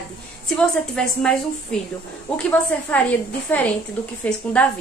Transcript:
Se você tivesse mais um filho, o que você faria de diferente do que fez com Davi?